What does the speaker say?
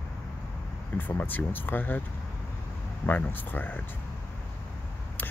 Informationsfreiheit, Meinungsfreiheit.